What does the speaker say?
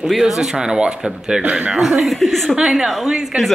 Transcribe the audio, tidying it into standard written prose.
Leo's just trying to watch Peppa Pig right now. I know. He's got